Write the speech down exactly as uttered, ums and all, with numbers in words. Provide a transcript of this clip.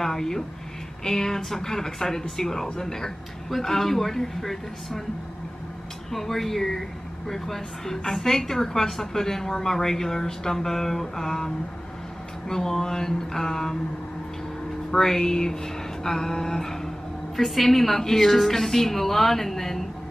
Value. And so I'm kind of excited to see what all's in there. What did you Um, order for this one? What were your requests? I think the requests I put in were my regulars: Dumbo, um, Mulan, um, Brave, uh, For Sammy Month, it's just gonna be Mulan and then